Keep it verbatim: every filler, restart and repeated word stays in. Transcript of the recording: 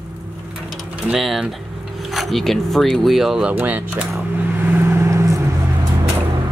And then you can freewheel the winch out.